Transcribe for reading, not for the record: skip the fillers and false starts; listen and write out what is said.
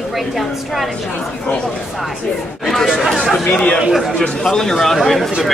Break down strategies for both sides. The media just huddling around waiting for the